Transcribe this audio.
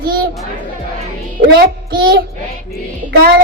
ವ್ಯಕ್ತಿ.